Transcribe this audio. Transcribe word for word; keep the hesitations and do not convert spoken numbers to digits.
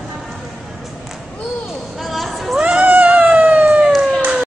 Ooh, that last one.